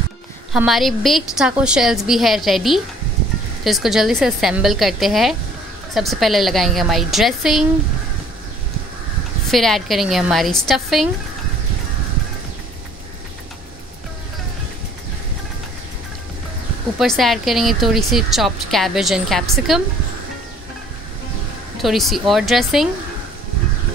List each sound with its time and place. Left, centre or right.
0.5 s a woman's voice: centre
9.5 s a woman's voice: centre
17.0 s a woman's voice: centre
21.8 s a woman's voice: centre